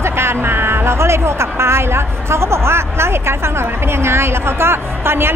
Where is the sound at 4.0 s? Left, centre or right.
Right.